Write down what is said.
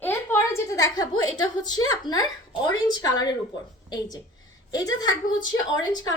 এরপরে যেটা দেখাবো এটা হচ্ছে আপনার অরেঞ্জ কালারের উপর। এই যে এটা থাকবে হচ্ছে অরেঞ্জ।